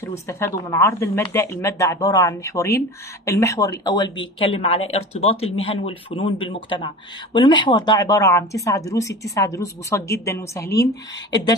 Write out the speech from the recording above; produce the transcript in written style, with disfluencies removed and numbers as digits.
واستفادوا من عرض المادة. المادة عبارة عن محورين، المحور الأول بيتكلم على ارتباط المهن والفنون بالمجتمع، والمحور ده عبارة عن 9 دروس. ال9 دروس بساط جدا وسهلين. الدرس.